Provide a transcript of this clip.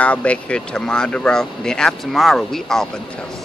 Y'all back here tomorrow. Then after tomorrow, we off until